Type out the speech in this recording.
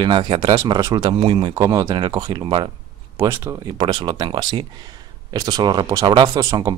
Hacia atrás me resulta muy muy cómodo tener el cojín lumbar puesto y por eso lo tengo así. Estos son los reposabrazos, son con